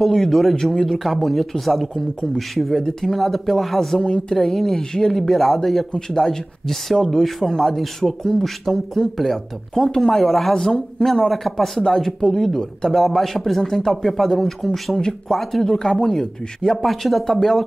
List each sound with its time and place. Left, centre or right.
0.0 s speech: centre
4.0 s speech: left
4.4 s speech: centre
5.9 s speech: centre
15.0 s speech: centre
15.3 s speech: centre